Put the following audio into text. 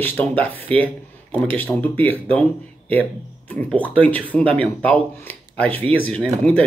Questão da fé, como a questão do perdão é importante, fundamental, às vezes, né? Muitas